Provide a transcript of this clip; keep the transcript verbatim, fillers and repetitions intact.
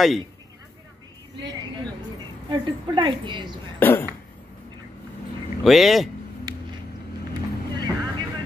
आई। पढ़ाई। ओए।